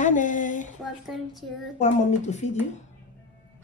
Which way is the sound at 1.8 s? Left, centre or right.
Left.